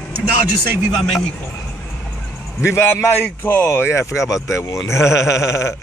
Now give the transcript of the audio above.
No, just say Viva Mexico. Viva Mexico! Yeah, I forgot about that one.